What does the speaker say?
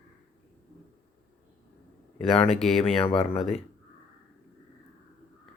ഇതാണ് ഗെയിം ഞാൻ പറഞ്ഞത്.